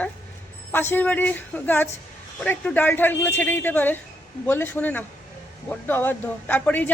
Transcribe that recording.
পাশের বাড়ির গাছ, ওরা একটু ডাল ঠালগুলো ছেড়ে দিতে পারে, বললে শোনে না, বড্ড অবাধ্য। তারপরে এই যে।